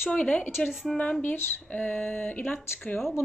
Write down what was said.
Şöyle içerisinden bir ilaç çıkıyor.